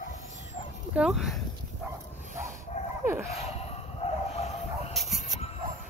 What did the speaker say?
Go. Yeah.